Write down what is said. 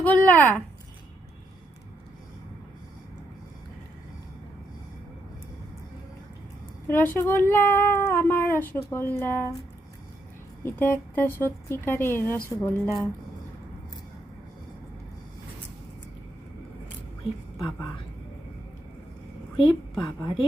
রসগোল্লা। রসগোল্লা, আমার রসগোল্লা, এটা একটা সত্যিকারের রসগোল্লা। ওরে বাবা, ওরে বাবা রে।